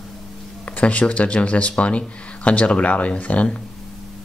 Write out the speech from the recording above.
فنشوف ترجمة الاسباني، خلينا نجرب العربي مثلا.